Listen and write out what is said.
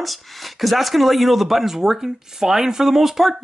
Because that's going to let you know the button's working fine for the most part.